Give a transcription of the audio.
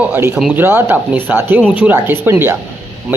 અડીખમ ગુજરાત, આપની સાથે હું છું રાકેશ પંડ્યા.